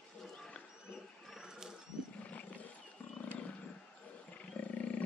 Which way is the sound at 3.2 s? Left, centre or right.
Left.